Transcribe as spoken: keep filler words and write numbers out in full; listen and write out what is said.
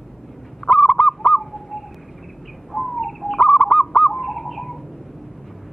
(no speech)